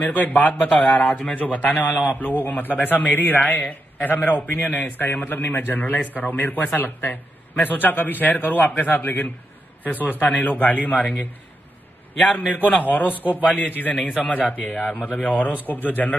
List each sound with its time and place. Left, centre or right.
0.0 s a man's voice: left
12.4 s a man's voice: left
15.6 s a man's voice: left